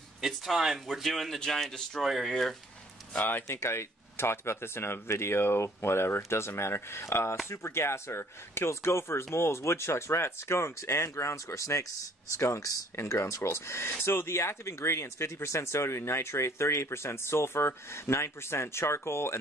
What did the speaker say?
It's time. We're doing the giant destroyer here. I think I talked about this in a video, whatever, doesn't matter. Super Gasser kills gophers, moles, woodchucks, rats, skunks, and ground squirrels. Snakes, skunks, and ground squirrels. So the active ingredients: 50% sodium nitrate, 38% sulfur, 9% charcoal, and